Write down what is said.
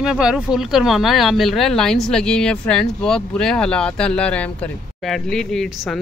मैं पारू फुल करवाना यहाँ मिल रहा है, लाइंस लगी हुई है फ्रेंड्स, बहुत बुरे हालात हैं, अल्लाह रहम करे। Badly need sun.